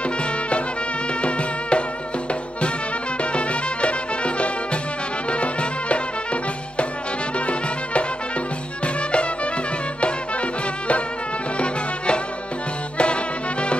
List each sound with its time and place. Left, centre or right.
0.0 s music: left
3.2 s music: left